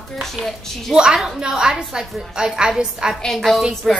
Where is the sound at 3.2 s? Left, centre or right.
Centre.